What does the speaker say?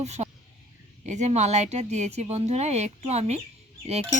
এই যে মালাইটা দিয়েছি বন্ধুরা, একটু আমি রেখে।